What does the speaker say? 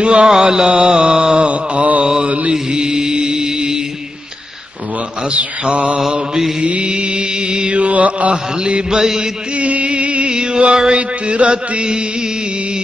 وعلى آله وأصحابه وأهل بيته وعترته.